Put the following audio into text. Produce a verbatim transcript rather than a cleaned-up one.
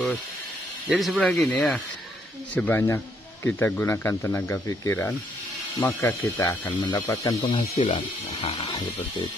Jadi sebenarnya gini ya, sebanyak kita gunakan tenaga pikiran, maka kita akan mendapatkan penghasilan. Nah, seperti itu.